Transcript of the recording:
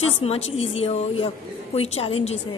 Is much easier या कोई challenges है?